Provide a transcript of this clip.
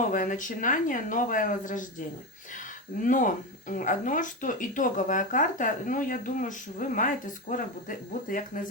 Новое начинание, новое возрождение. Но одно, что итоговая карта, ну, я думаю, що ви маєте скоро бути як.